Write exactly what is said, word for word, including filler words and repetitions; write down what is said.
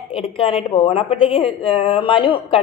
എടുക്കാനായിട്ട് പോവുകയാണ്. അപ്പോഴത്തേക്ക് മനു.